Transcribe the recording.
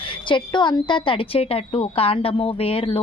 చెట్టు అంతా తడిచేటట్టు కాండము, వేర్లు.